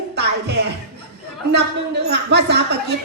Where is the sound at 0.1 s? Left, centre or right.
Right.